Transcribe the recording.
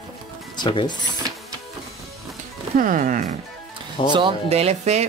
¿Eso qué es? Son DLC.